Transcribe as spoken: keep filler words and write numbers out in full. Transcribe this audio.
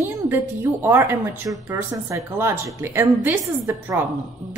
That you are a mature person psychologically. And this is the problem.